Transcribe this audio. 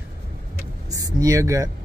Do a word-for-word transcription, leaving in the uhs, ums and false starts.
Снега.